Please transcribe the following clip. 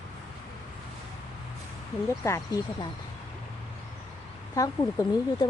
บรรยากาศดีขนาด ทางพุ้นก็มีอยู่ แต่